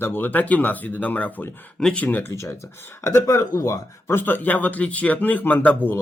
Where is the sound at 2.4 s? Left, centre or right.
Left.